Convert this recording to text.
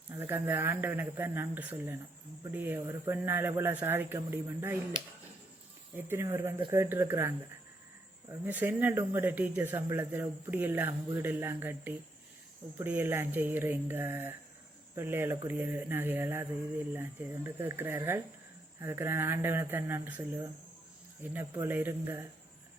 அதுக்கு அந்த ஆண்டவனுக்கு தான் நன்றி சொல்லணும். இப்படி ஒரு பெண்ணால் இவ்வளோ சாதிக்க முடியுமெண்டா இல்லை. எத்தனை பேர் வந்து கேட்டிருக்கிறாங்க, மிஸ் என்னண்டு உங்களோட டீச்சர் சம்பளத்தில் இப்படியெல்லாம் வீடெல்லாம் கட்டி இப்படியெல்லாம் செய்கிறீங்க, பிள்ளைகளுக்குரிய நகைகள் அது இது எல்லாம் செய்து கேட்கிறார்கள். அதுக்கு நான் ஆண்டவனை தான் நன்றி சொல்லுவேன். என்னை போல இருங்க.